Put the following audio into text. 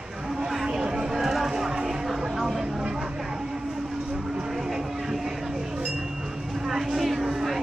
เอาไป